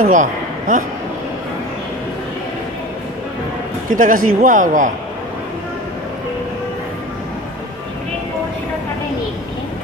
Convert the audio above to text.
Hah? Kita kasih wah.